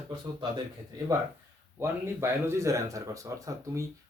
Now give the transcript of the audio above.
করছো তাদের ক্ষেত্রে। এবার অনলি বায়োলজি যারা অ্যান্সার করছো, অর্থাৎ তুমি